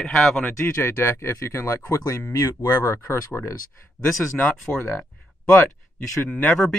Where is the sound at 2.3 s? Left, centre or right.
Left.